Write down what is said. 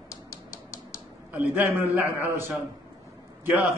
اللي دائما اللعن على لسانه. جاء.